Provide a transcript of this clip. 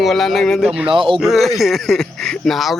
Wala nang nandun. Mo naog. Naog.